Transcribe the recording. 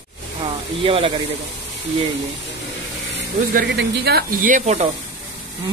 हाँ ये वाला घर ही देखो, ये उस घर की टंकी का ये फोटो।